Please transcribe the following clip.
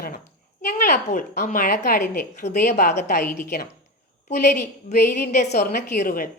ഞങ്ങൾ അപ്പോൾ ആ മഴക്കാടിന്റെ ഹൃദയഭാഗത്തായിരിക്കണം. പുലരി വെയിലിന്റെ സ്വർണ്ണക്കീറുകൾ.